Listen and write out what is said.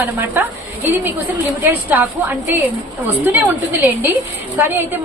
అనమాట. ఇది మీకు లిమిటెడ్ స్టాక్, అంటే వస్తూనే ఉంటుంది లేండి, కానీ అయితే.